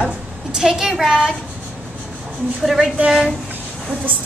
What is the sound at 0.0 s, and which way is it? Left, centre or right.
Speech, centre.